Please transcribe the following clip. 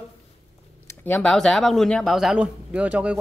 Em báo giá bác luôn nhé, báo giá luôn. Đưa cho cái.